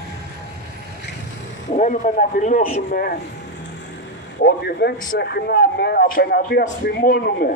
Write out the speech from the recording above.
Θέλουμε να δηλώσουμε ότι δεν ξεχνάμε, απεναντίας θυμώνουμε.